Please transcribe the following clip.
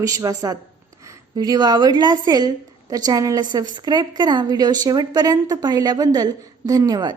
विश्वासात. व्हिडिओ आवडला असेल तर चॅनलला सबस्क्राईब करा. व्हिडिओ शेवटपर्यंत पाहिल्याबद्दल धन्यवाद.